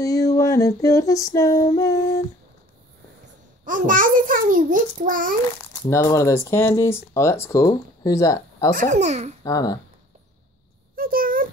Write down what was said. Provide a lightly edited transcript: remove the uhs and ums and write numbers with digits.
You want to build a snowman? And that's the time you ripped one. Another one of those candies. Oh, that's cool. Who's that? Elsa? Anna. Anna. Hi, Dad.